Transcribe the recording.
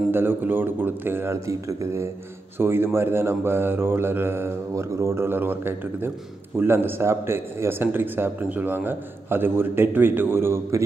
அந்த அளவுக்கு லோடு கொடுத்து அழுத்திக்கிட்டு இருக்குது. ஸோ இது மாதிரி தான் நம்ம road roller work ஆகிட்டு இருக்குது. உள்ளே அந்த சாப்ட்டு எசென்ட்ரிக் சாப்ட்டுன்னு சொல்லுவாங்க. அது ஒரு டெட் வெயிட், ஒரு பெரிய.